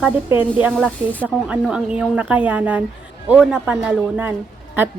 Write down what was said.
Nakadepende ang laki sa kung ano ang iyong nakayanan o napanalunan. At